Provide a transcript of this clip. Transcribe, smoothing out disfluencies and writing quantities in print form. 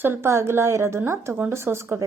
ಸ್ವಲ್ಪ ಅಗಲ ಇರೋದನ್ನ ತಗೊಂಡು ಸೋಸ್ಕೋಬೇಕು.